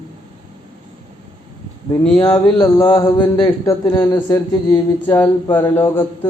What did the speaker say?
ദുനിയാവിൽ അള്ളാഹുവിന്റെ ഇഷ്ടത്തിനനുസരിച്ച് ജീവിച്ചാൽ പരലോകത്ത്